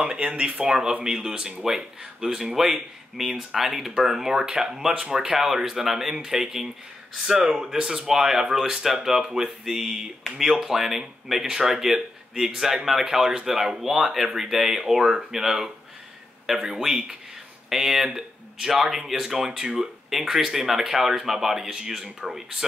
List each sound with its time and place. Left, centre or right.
0.0 s speech: right; by 15.7 s centre
16.7 s speech: centre